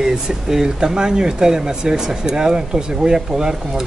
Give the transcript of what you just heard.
El tamaño está demasiado exagerado, entonces voy a podar como